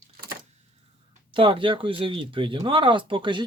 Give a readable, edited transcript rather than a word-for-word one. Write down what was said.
Так, дякую за відповіді. Ну, гаразд, покажіть.